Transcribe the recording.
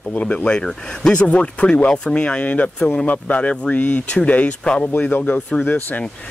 A little bit later. These have worked pretty well for me. I end up filling them up about every 2 days probably. They'll go through this, and